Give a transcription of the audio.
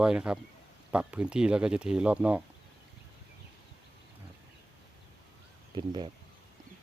อยนะครับ ปรับพื้นที่แล้วก็จะเทรอบนอก เป็นแบบ